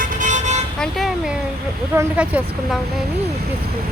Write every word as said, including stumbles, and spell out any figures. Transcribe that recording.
అంటే మేము రెండుగా చేసుకుందాంలే అని తీసుకున్నాం.